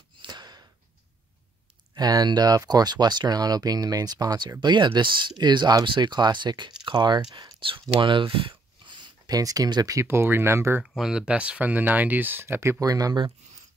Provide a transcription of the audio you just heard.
And of course, Western Auto being the main sponsor. But yeah, this is obviously a classic car. It's one of paint schemes that people remember, one of the best from the 90s that people remember.